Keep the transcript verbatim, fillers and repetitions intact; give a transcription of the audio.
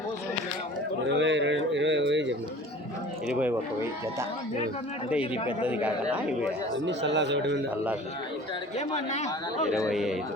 ఇరవై రెండు ఇరవై వెయ్యి చెప్పిన. ఇరవై ఒక వెయ్యి జత. అంటే ఇది పెద్దది కాకనా ఇవి? అన్ని సల్లా ఒకటి మీద. అల్లా ఇరవై ఐదు.